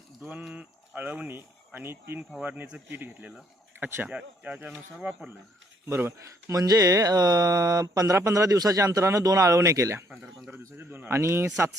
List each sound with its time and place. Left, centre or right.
0.2 s speech: right
1.4 s a man's voice: right
4.1 s speech: centre
5.9 s a man's voice: right
6.5 s a man's voice: right